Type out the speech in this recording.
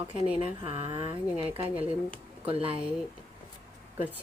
แค่นี้นะคะ ยังไงก็อย่าลืมกดไลค์ กดแชร์